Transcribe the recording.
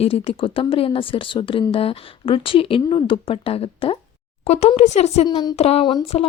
ಈ ರೀತಿ ಕೊತ್ತಂಬರಿಯನ್ನು ಸೇರಿಸೋದ್ರಿಂದ ರುಚಿ ಇನ್ನೂ ದುಪ್ಪಟ್ಟಾಗುತ್ತೆ. ಕೊತ್ತಂಬರಿ ಸೇರಿಸಿದ ನಂತರ ಒಂದ್ಸಲ.